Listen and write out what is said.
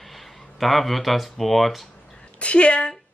Da wird das Wort 天。